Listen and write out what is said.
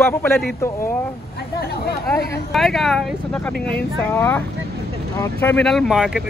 Gwapo pala dito, oh. Ay, hi guys! So na kami ngayon sa Terminal Market.